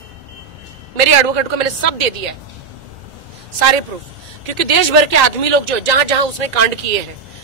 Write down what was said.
मेरे एडवोकेट को मैंने सब दे दिया है, सारे प्रूफ, क्योंकि देश भर के आदमी लोग जो जहां जहां उसने कांड किए हैं।